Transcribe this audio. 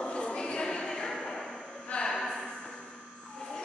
Just pick it up at the airport.